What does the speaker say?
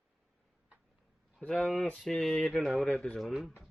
화장실은 아무래도 좀